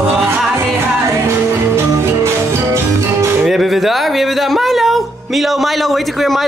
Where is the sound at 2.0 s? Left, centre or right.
Right.